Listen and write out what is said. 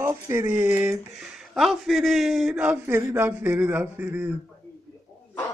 Aferin. Aferin, aferin, aferin, aferin.